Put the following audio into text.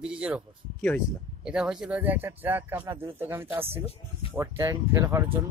ব্রিজের ওপর। কি হয়েছিল? এটা হয়েছিল যে একটা ট্রাক আপনার দ্রুতগামীতে আসছিল, ওর ট্যাঙ্ক ফেল হওয়ার জন্য।